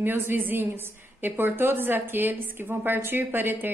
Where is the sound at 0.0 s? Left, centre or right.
Right.